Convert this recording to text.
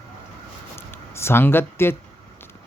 ಸಾಂಗತ್ಯ.